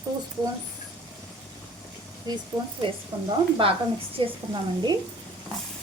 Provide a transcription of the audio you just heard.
2 spoons 3 spoons వేసుకుందాం. బాగా mix చేసుకుందామండి.